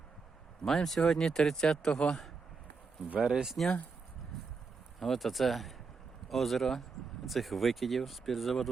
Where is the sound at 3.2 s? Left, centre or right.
Centre.